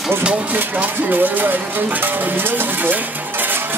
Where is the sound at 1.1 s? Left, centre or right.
Right.